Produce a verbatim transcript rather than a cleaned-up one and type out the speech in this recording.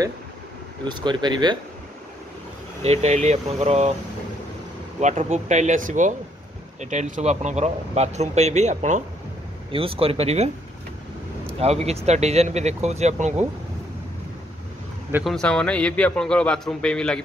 Use କରିପାରିବେ। ଏ tile ଆପଣଙ୍କର waterproof tile ଆସିବ। ଏ ଟାଇଲ୍ ସବୁ ଆପଣଙ୍କର ବାଥରୁମ୍ ପାଇଁ ବି ଆପଣ ୟୁଜ୍ କରିପାରିବେ। ଆଉ ବି କିଛି ତା ଡିଜାଇନ୍ ବି ଦେଖାଉଛି ଆପଣଙ୍କୁ। ଦେଖନ୍ତୁ ସାଙ୍ଗମାନେ, ଇଏ ବି ଆପଣଙ୍କର ବାଥରୁମ୍ ପାଇଁ ବି ଲାଗି।